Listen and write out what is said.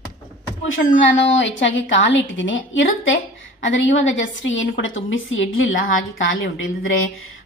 Portion ನಾನು ಹೆಚ್ಚಾಗಿ ಖಾಲಿ ಇಟ್ಟಿದ್ದೀನಿ, ಇರುತ್ತೆ, ಆದರೆ ಇವಾಗ ಜಸ್ಟ್ ಏನು ಕೂಡ ತುಂಬಿಸಿ ಇಡಲಿಲ್ಲ, ಹಾಗೆ ಖಾಲಿ ಉಂಟು. ಇಲ್ಲದಿದ್ರೆ.